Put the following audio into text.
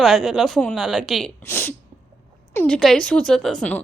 वाजायला फोन आला की म्हणजे काही सुचतच नव्हतं.